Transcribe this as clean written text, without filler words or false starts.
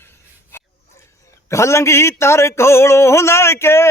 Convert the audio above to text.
کلغی دھر کولوں لڑ کے۔